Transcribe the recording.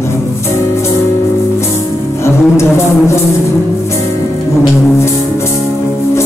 Avant d'avoir le ventre, mon amour.